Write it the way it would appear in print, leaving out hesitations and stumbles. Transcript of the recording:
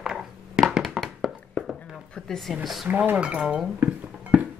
And I'll put this in a smaller bowl.